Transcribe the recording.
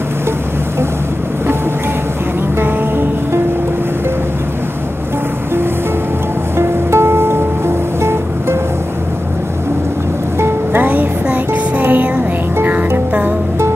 Anyway, life like sailing on a boat.